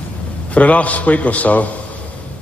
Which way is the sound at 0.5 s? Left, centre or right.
Left.